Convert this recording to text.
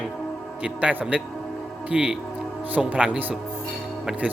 จิตใต้สำนึก ที่ ทรงพลังที่สุด มันคือ